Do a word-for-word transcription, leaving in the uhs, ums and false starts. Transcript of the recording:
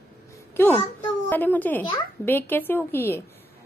क्यों? तो अरे मुझे बेक कैसे होगी ये?